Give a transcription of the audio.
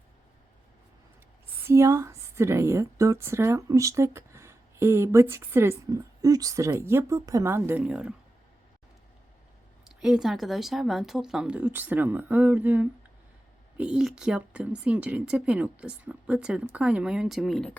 Siyah sırayı 4 sıra yapmıştık. Batik sırasını 3 sıra yapıp hemen dönüyorum. Evet arkadaşlar, ben toplamda 3 sıramı ördüm. Ve ilk yaptığım zincirin tepe noktasına batırdım. Kaynama yöntemiyle.